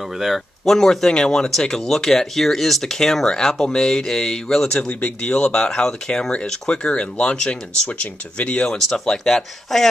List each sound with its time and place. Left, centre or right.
0.2 s speech: centre
4.7 s speech: left
5.4 s speech: centre
6.7 s speech: centre
8.7 s speech: centre